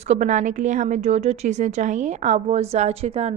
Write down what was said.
इसको बनाने के लिए हमें जो जो चीज़ें चाहिए आप वो अज्जा अच्छी तरह।